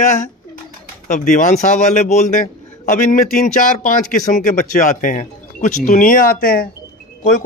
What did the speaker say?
है। अब दीवान साहब वाले बोल दें। अब इनमें 3, 4, 5 किस्म के बच्चे आते हैं। कुछ तुनिए आते हैं, कोई।